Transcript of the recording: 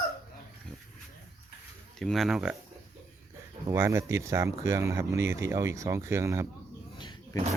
ทีมงานเขาก็ เมื่อวานก็ติด3เครื่องนะครับวันนี้ก็ที่เอาอีก2เครื่องนะครับ เป็น